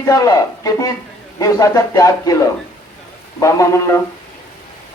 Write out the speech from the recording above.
विचारलं, किती दिवसाचा त्याग केलं? बाबा म्हणलं.